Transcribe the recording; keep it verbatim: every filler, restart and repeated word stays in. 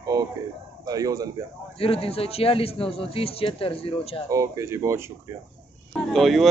Okay, यो ځل بیا। Zero तीन सौ छियालीस नौ सौ तीस छिहत्तर जीरो चार। ओके जी, बहुत शुक्रिया। तो यू।